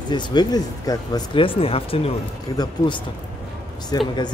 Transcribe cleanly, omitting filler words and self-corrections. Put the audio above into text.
Здесь выглядит как воскресный afternoon, когда пусто. Все магазины.